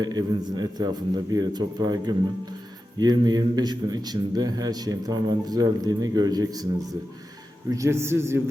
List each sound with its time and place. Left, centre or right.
0.0 s a man's voice: centre
7.7 s a man's voice: centre